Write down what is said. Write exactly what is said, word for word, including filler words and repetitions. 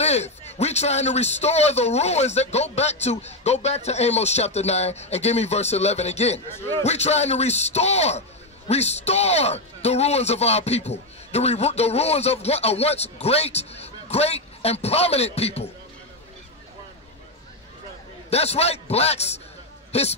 Live. We trying to restore the ruins that go back to go back to Amos chapter nine and give me verse eleven again. We trying to restore, restore the ruins of our people, the, re, the ruins of a once great, great and prominent people. That's right, blacks, Hispanics.